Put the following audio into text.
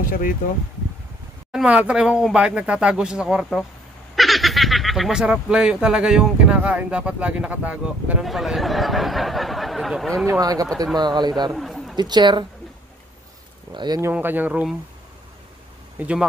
Siya rito. Mga kalitar, ewan ko kung bakit nagtatago siya sa kwarto. Pag masarap talaga yung kinakain, dapat lagi nakatago. Ganun pala yun, mga kalitar. Joke. Yan yung aking kapatid, mga kalitar. Teacher. Ayan yung kanyang room. Medyo